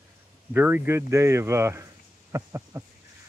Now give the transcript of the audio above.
Very good day of